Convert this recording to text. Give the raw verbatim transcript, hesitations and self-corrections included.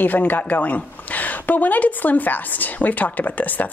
Even got going. But when I did Slim Fast, we've talked about this, that's